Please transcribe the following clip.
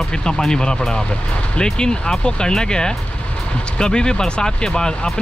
कितना पानी भरा पड़ा है वहाँ पे। लेकिन आपको करना क्या है, कभी भी बरसात के बाद अपने।